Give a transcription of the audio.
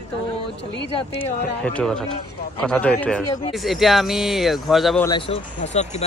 तो चले ही जाते और সেইটো কথাটো এইটোৱে আৰু। এতিয়া আমি ঘৰ যাব ওলাইছোঁ। ভাস্বক কিবা।